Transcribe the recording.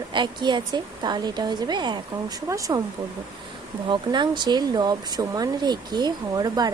একই আছে, তাহলে এটা হয়ে যাবে এক অংশ বা সম্পূর্ণ। ভগ্নাংশের লব সমান রেখে হর।